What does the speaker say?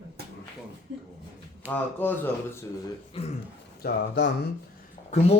6번 그거. 아, 꺼져. 그렇지, 그렇지. 자, 다음 금호.